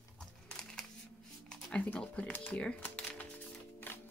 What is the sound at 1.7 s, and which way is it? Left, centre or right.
Speech, left.